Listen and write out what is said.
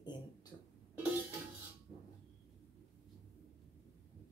In 2.